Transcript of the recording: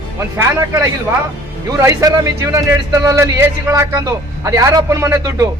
ಒಂದ್ ಫ್ಯಾನ್ ಹಾಕೊಳಗಿಲ್ವಾ? ಇವ್ರು ಐಸರಾಮಿ ಜೀವನ ನಡೆಸ್ತಾರಲ್ಲ ಅಲ್ಲಿ ಎಸಿಗಳು ಹಾಕೊಂಡು, ಅದು ಯಾರಪ್ಪನ ಮನೆ ದುಡ್ಡು?